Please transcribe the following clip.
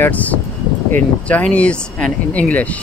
In Chinese and in English.